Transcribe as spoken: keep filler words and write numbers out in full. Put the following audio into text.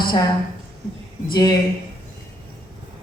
ভাষা যে।